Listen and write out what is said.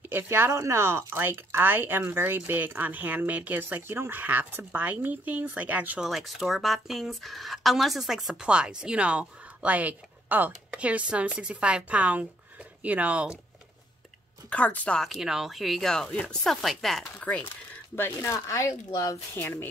If y'all don't know, like, I am very big on handmade gifts. Like, you don't have to buy me things, like actual, like, store-bought things, unless it's, like, supplies, you know, like, oh, here's some 65-pound, you know, cardstock, you know, here you go, you know, stuff like that. Great. But, you know, I love handmade.